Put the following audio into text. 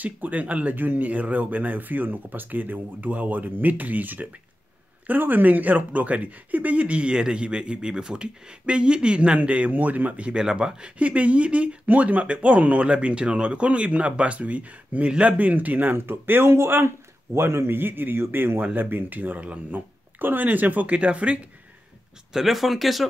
Sikkuɗen Alla jonni en rewɓe nayo fii on ko parce que eɗen duwa wawde maîtrise ɓe. Rewɓe men Europe ɗo kadi, hiɓe yiɗi yi'eede hiɓe foti. Ɓe yiɗi nande e moodi maɓɓe hiɓe laba. Hiɓe yiɗi moodi maɓɓe ɓorno labintinanooɓe. Kono Ibnu Abbas wi, "Mi labintinanto ɓeyngu an, wano mi yiɗiri yo ɓeyngu an labintinora lan non." Kono enen sen fokkiti Afrique, téléphone keso,